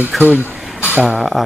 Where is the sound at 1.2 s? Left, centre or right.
Centre.